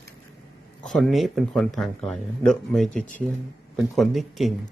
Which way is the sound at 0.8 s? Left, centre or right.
Centre.